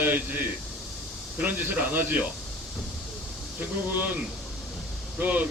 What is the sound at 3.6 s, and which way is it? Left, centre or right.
Speech, right.